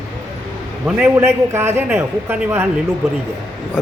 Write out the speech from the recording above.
મને એવું લાગ્યું કે આ છે ને હુકાની વાહન લીલું ભરી જાય.